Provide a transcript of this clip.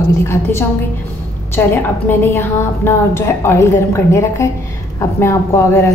आगे दिखाती जाऊँगी। चलिए अब मैंने यहाँ अपना जो है ऑयल गर्म करने रखा है। अब मैं आपको अगर।